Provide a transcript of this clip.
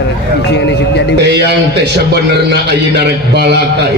Eyang teh sebenarna ayeuna rek balaka.